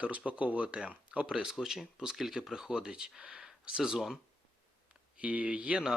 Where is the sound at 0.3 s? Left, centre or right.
Right.